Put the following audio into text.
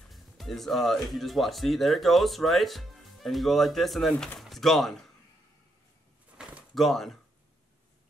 Is if you just watch. See, there it goes, right? And you go like this, and then it's gone. Gone.